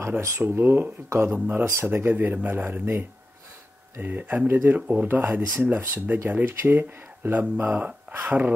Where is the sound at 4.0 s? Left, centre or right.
Right.